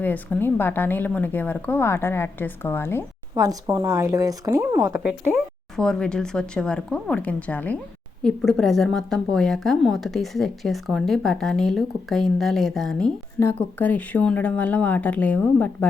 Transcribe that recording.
వేసుకుని బఠానీలు మునిగే వరకు వాటర్ యాడ్ చేసుకోవాలి. 1 స్పూన్ ఆయిల్ వేసుకుని మూత పెట్టి 4 విజిల్స్ వచ్చే వరకు ఉడికించాలి. ఇప్పుడు ప్రెషర్ మొత్తం పోయాక మూత తీసి చెక్ చేసుకోండి బఠానీలు కుక్ అయ్యిందా లేదా అని. నా కుక్కర్ ఇష్యూ ఉండడం వల్ల వాటర్ లేవు, బట్.